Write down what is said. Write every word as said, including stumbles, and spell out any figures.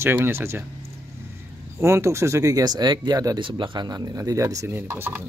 C U-nya saja. Untuk Suzuki G S X dia ada di sebelah kanan nih. Nanti dia di sini nih posisinya.